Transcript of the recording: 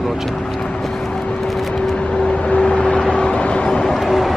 Noche.